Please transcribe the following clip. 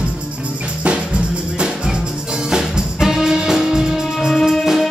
(no speech)